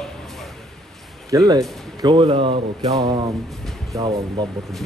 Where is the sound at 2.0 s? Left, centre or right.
Centre.